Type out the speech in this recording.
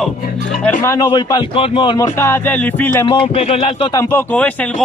Hermano, voy pa'l cosmos, Mortadelo y Filemón, pero el alto tampoco es el